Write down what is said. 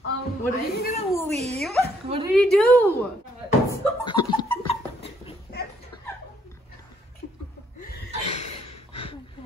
What are you gonna leave? What did he do?